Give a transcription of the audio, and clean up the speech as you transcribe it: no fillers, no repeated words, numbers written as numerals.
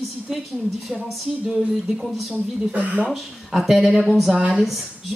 Qui nous différencie des conditions de vie des femmes blanches. Até Lélia Gonzalez.